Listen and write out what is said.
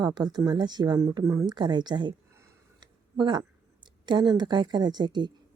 वापर तुम्हाला शिवामूठ म्हणून करायचा आहे. बघा, त्यानंतर काय करायचं आहे की